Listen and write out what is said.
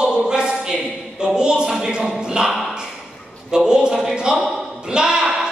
Would rest in. The walls had become black. The walls had become black.